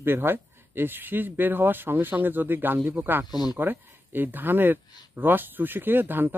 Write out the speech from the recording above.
বের হয়। এই শীষ বের হওয়ার সঙ্গে সঙ্গে যদি গান্ধী পোকা আক্রমণ করে, এই ধানের রস চুষে খেয়ে ধানটা